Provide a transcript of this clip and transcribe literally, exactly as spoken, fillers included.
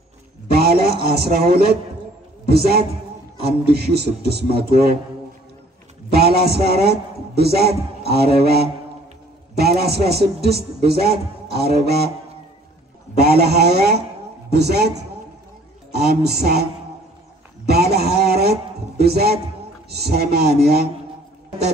ባለ አስራ ሁለት ብዛት አንድ ሺህ ስድስት መቶ፣ ባለ አስራ አራት ብዛት አርባ፣ ባለ አስራ ስድስት ብዛት አርባ፣ ባለ ሃያ ብዛት አምሳ፣ ባለ ሃያ አራት ብዛት ሰማንያ።